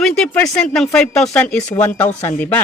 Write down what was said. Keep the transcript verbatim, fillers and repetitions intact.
twenty percent ng five thousand is one thousand, di ba?